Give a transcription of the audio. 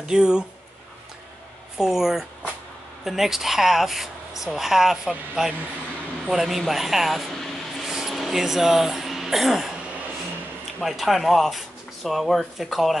Do for the next half, so half by what I mean by half is my time off. So I work, they call it.